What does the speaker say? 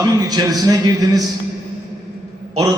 Caminin içerisine girdiniz. Orada